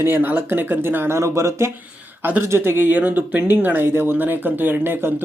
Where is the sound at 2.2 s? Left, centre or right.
Right.